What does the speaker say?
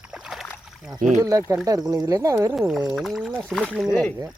நான் சொல்லல, கெண்டை இருக்குன்னு. இதில் என்ன வெறும் எல்லாம் சின்ன சின்ன மீனாக இருக்குது.